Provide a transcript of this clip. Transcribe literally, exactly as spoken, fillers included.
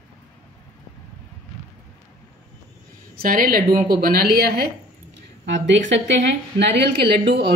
सारे लड्डुओं को बना लिया है। आप देख सकते हैं नारियल के लड्डू और।